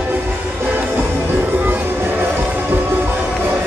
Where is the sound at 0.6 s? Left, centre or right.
Right.